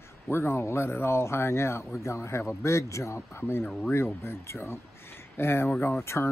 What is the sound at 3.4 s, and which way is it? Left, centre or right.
Speech, left.